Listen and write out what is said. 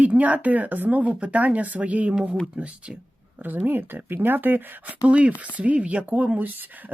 Підняти знову питання своєї могутності. Розумієте? Підняти вплив свій в якомусь.